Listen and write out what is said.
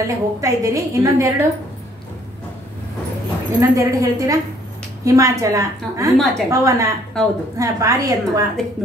ಅಲ್ಲೇ ಹೋಗ್ತಾ ಇದ್ದೀರಿ. ಇನ್ನೊಂದೆರಡು ಹೇಳ್ತೀರಾ? ಹಿಮಾಚಲ, ಹಿಮಾಚಲ, ಪವನ, ಹೌದು, ಪಾರಿಯತ್ವ.